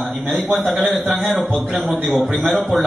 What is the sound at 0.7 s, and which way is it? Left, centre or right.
Speech, right.